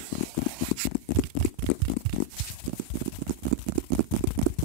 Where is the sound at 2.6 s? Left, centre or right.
Right.